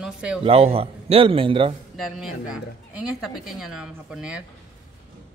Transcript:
No sé. La hoja de almendra. De almendra. En esta pequeña la vamos a poner.